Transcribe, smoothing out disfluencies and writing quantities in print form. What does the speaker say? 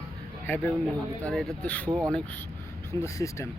Heavy মজবুত। আর এটাতে show অনেক সুন্দর সিস্টেম।